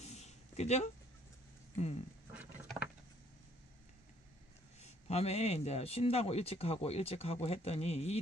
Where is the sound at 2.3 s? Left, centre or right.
Centre.